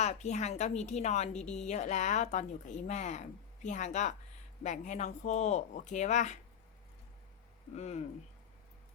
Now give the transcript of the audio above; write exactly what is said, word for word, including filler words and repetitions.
พี่ฮังก็มีที่นอนดีๆเยอะแล้วตอนอยู่กับอีแม่ พี่ฮังก็แบ่งให้น้องโคโอเคป่ะ อืม